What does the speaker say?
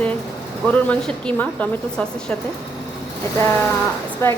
গরুর মাংসের কিমা টমেটো সসের সাথে। এটা।